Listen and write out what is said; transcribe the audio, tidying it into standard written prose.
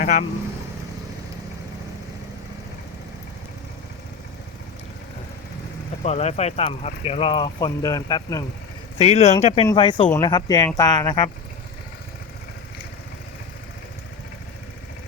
นะครับ สปอตไลท์ไฟต่ำครับ เดี๋ยวรอคนเดินแป๊บหนึ่ง สีเหลืองจะเป็นไฟสูงนะครับ แยงตานะครับ